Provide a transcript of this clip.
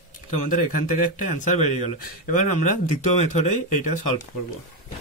তো আমাদের এখান থেকে একটা অ্যান্সার বেরিয়ে গেল। এবার আমরা দ্বিতীয় মেথডেই এইটা সলভ করব।